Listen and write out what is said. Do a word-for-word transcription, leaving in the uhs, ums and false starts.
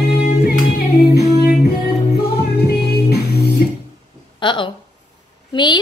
Uh-oh. Me?